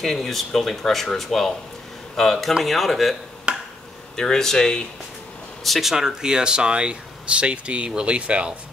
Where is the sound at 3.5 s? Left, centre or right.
Centre.